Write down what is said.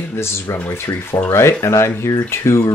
This is runway 34 right, and I'm here to